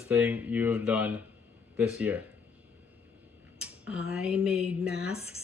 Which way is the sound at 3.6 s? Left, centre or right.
Centre.